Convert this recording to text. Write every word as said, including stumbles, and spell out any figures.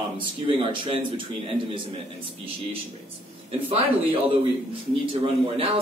Um, skewing our trends between endemism and, and speciation rates. And finally, although we need to run more analysis,